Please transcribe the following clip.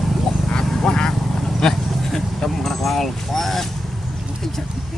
Quá hả? Trong một cái.